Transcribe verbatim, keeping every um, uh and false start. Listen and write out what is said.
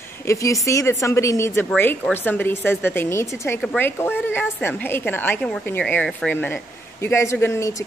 If you see that somebody needs a break or somebody says that they need to take a break, go ahead and ask them, hey, can I, I can work in your area for a minute. You guys are gonna need to